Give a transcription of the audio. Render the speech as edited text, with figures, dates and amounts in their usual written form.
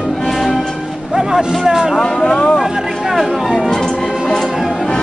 Vamos a chulearlo, como le gustaba a Ricardo.